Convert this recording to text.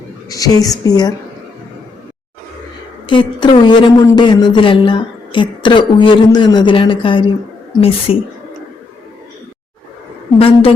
Shakespeare. എത്ര ഉയരമുണ്ട് എന്നതിലല്ല, എത്ര ഉയരുന്നു എന്നതിലാണ് കാര്യം. മെസ്സി.